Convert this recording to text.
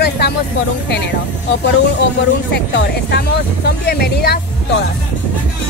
Estamos por un género o por un sector, son bienvenidas todas.